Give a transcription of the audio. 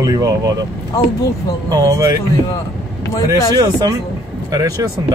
Polivao vodom. Ali bukvalno se polivao. Rešio sam.